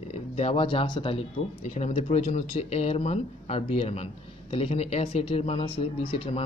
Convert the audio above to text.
দেওয়া যা আছে তাই লিখবো। এখানে আমাদের প্রয়োজন হচ্ছে এ এর মান আর বি এর মান। তাহলে এখানে এ সেটের মান আছে, বি সেটের মান।